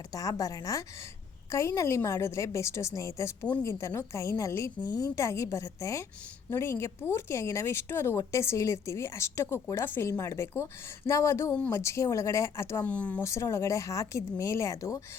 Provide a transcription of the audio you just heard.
ಮಾಡ್ತಾ ಬರೋಣ. ಕೈನಲ್ಲಿ ಮಾಡಿದ್ರೆ ಬೆಸ್ಟು ಸ್ನೇಹಿತರೆ, ಸ್ಪೂನ್ಗಿಂತನೂ ಕೈನಲ್ಲಿ ನೀಟಾಗಿ ಬರುತ್ತೆ. ನೋಡಿ, ಹಿಂಗೆ ಪೂರ್ತಿಯಾಗಿ ನಾವು ಎಷ್ಟು ಅದು ಹೊಟ್ಟೆ ಸೀಳಿರ್ತೀವಿ ಅಷ್ಟಕ್ಕೂ ಕೂಡ ಫಿಲ್ ಮಾಡಬೇಕು. ನಾವು ಅದು ಮಜ್ಜಿಗೆ ಒಳಗಡೆ ಅಥವಾ ಮೊಸರೊಳಗಡೆ ಹಾಕಿದ ಮೇಲೆ ಅದು.